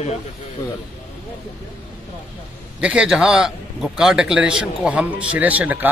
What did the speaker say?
देखिए, जहां गुपकार डिक्लेरेशन को हम सिरे से नकार।